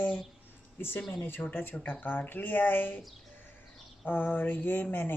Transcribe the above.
इसे मैंने छोटा छोटा काट लिया है। और ये मैंने।